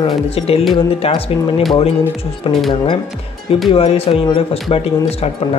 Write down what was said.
நடந்துச்சு. டெல்லி வந்து toss win பண்ணி பவுலிங் வந்து சூஸ் பண்ணியிருந்தாங்க. யூபி வாரியர்ஸ் அவங்களோட ஃபஸ்ட் பேட்டிங் வந்து ஸ்டார்ட் பண்ணாங்க.